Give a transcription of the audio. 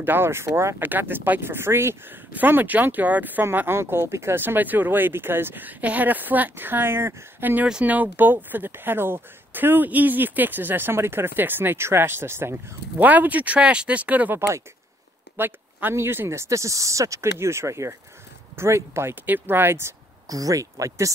For it. I got this bike for free from a junkyard from my uncle because somebody threw it away because it had a flat tire and there's no bolt for the pedal. Two easy fixes that somebody could have fixed, and they trashed this thing. Why would you trash this good of a bike? Like, I'm using this. This is such good use right here. Great bike. It rides great. Like, this.